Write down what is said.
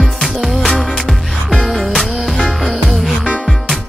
The floor. Oh.